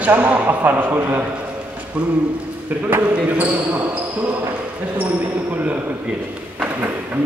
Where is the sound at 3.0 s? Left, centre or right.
Right.